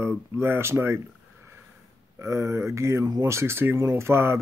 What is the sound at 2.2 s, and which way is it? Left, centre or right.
Speech, right.